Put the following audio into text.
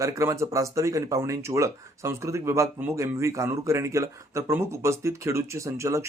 कार्यक्रमाचं प्रास्ताविक आणि पाहुण्यांची ओळख सांस्कृतिक विभाग प्रमुख MV Kanurkar यांनी केलं, तर प्रमुख उपस्थित खेडूतचे संचालक.